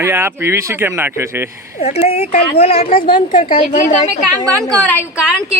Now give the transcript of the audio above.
અહીંયા આ પીવીસી કેમ નાખ્યો છે? એટલે એ કાલ બોલ, એટલે જ બંધ કર, કાલ બંધ એટલે તમે કામ બંધ કરાયું કારણ કે.